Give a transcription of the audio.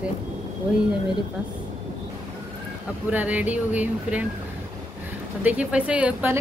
वही है मेरे पास। अब पूरा रेडी हो गई हूँ फ्रेंड। अब देखिए पैसे पहले।